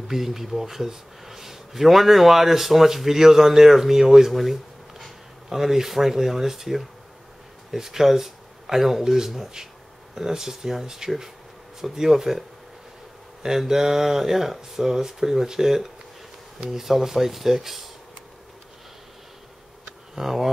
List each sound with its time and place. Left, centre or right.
0.1 s speech: centre
16.8 s speech: centre
20.2 s speech: centre